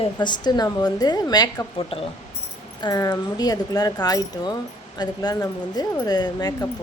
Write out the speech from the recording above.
First நம்ம வந்து makeup போட்டுடலாம். முடி அதுக்குள்ளார காயட்டும். அதுக்குள்ளார நம்ம வந்து ஒரு மேக்கப்.